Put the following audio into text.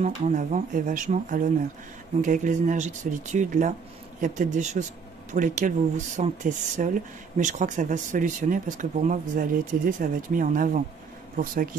En avant et vachement à l'honneur. Donc avec les énergies de solitude, là, il y a peut-être des choses pour lesquelles vous vous sentez seul, mais je crois que ça va se solutionner parce que pour moi, vous allez être aidé, ça va être mis en avant. Pour ceux qui